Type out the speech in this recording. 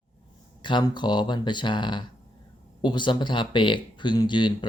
คำขอบรรพชา อุปสัมปทาเปกพึงยืน